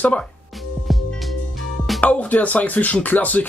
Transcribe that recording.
Dabei. Auch der Science-Fiction-Klassiker.